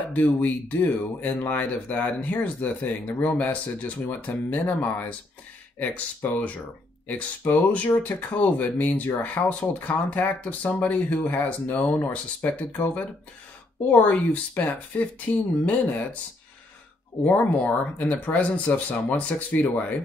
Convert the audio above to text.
Do we do in light of that? And here's the thing. The real message is we want to minimize exposure. Exposure to COVID means you're a household contact of somebody who has known or suspected COVID, or you've spent 15 minutes or more in the presence of someone 6 feet away.